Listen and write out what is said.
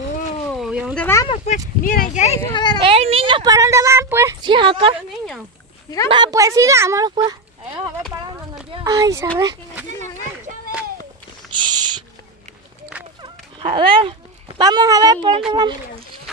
Oh, ¿y a dónde vamos, pues? Miren, Jason, a ver. ¡Ey, niños, ¿para dónde van, pues? Si es acá. Los niños. Va, pues, sigámoslos, pues. Ellos a ver para dónde nos llevan. Ay, ¿sabes? A ver, vamos a ver por dónde vamos.